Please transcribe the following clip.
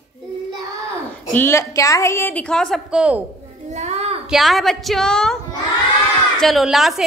क्या है ये, दिखाओ सबको। क्या है बच्चों? चलो ला से।